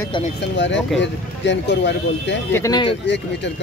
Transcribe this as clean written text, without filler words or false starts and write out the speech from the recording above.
Connection wire है, ये 10 core wire बोलते हैं। कितने? 1 मीटर का।